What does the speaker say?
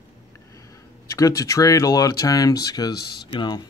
It's good to trade a lot of times because, you know,